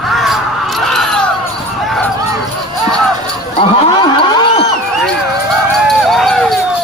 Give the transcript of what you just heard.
ఆహా!